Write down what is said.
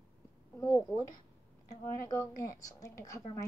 Mold. I'm going to go get something to cover my